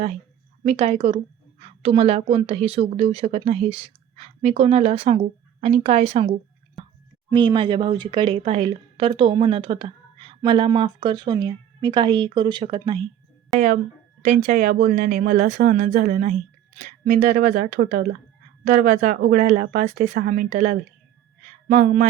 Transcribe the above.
आहे. मी काय करू? तू मला कोणतंही सुख देऊ शकत नाहीस. मी कोणाला सांगू आणि काय सांगू? मी माझ्या भाऊजीकडे पाहिलं तर तो म्हणत होता, मला माफ कर सोनिया, मी काहीही करू शकत नाही. त्यांच्या या बोलण्याने मला सहनच झालं नाही. मी दरवाजा ठोठावला. दरवाजा उघडायला 5 ते 6 मिनिटं लागली. मग.